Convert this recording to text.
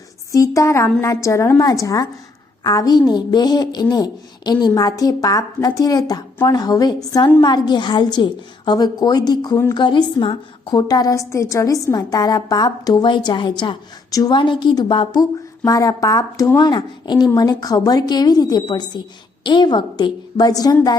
સીતારામના ચરણમાં જા, આવીને બેહે ને એની માથે પાપ નથી રહેતા. પણ હવે સન્માર્ગે હાલજે. હવે કોઈ દી ખૂન કરીશમાં, ખોટા રસ્તે ચડીશમાં, તારા પાપ ધોવાઈ જાહે, જા. જુવાને કીધું, બાપુ, મારા પાપ ધોવાણા એની મને ખબર કેવી રીતે પડશે? એ વખતે બજરંગદાસ.